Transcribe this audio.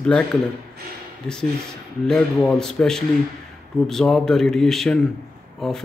Black color. This is lead wall, specially to absorb the radiation of.